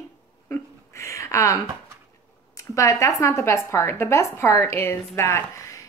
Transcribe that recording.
But that's not the best part. The best part is that